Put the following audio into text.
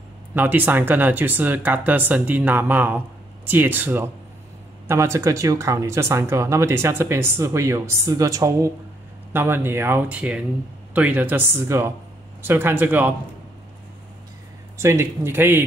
然后第三个呢就是 kata sendi nama 哦，介词哦。那么这个就考你这三个。那么等下这边是会有四个错误，那么你要填对的这四个哦。所以看这个哦，所以你可以。